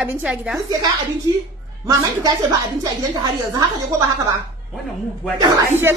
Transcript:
Abinci a gida? Kin siya kayan abinci? Mamanki ta ce ba abinci a gidanta har yanzu, haka ne ko ba haka ba? Wannan muguwa ce.